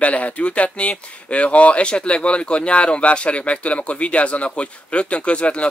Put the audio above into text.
Be lehet ültetni. Ha esetleg valamikor nyáron vásárolják meg tőlem, akkor vigyázzanak, hogy rögtön közvetlenül a